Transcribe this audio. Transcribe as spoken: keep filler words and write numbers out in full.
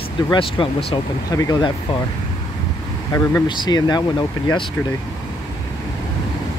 The restaurant was open. Let me go that far. I remember seeing that one open yesterday.